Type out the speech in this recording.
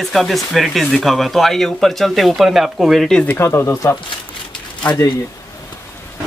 का भी वेराइटीज दिखाऊंगा। तो आइए ऊपर चलते, ऊपर मैं आपको वेराइटीज दिखाता हूँ दोस्तों, आप आ जाइए।